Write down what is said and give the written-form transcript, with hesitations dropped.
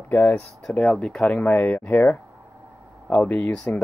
Guys, today I'll be cutting my hair. I'll be using